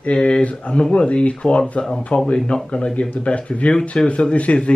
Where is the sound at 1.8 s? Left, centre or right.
Centre.